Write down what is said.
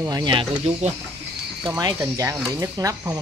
Ở nhà cô chú có máy tình trạng bị nứt nắp không?